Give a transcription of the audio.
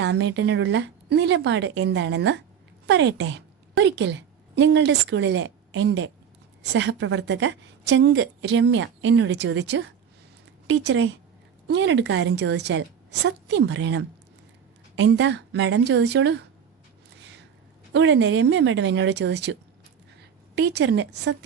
രാമേട്ടനോടുള്ള നിലപാട് എന്താണെന്ന് പറയട്ടെ. ഒരിക്കൽ ഞങ്ങളുടെ സ്കൂളിലെ എന്റെ സഹപ്രവർത്തക ചങ്ക് രമ്യ എന്നോട് ചോദിച്ചു, ടീച്ചറെ, ഞാനൊരു കാര്യം ചോദിച്ചാൽ സത്യം പറയണം. എന്താ മാഡം, ചോദിച്ചോളൂ. ഉടനെ രമ്യ മാഡം എന്നോട് ചോദിച്ചു, ടീച്ചറിന് സത്യം